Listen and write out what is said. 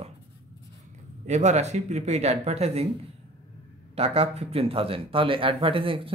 এবার আসি prepaid advertising টাকা 15,000। তাহলে অ্যাডভার্টাইজিং।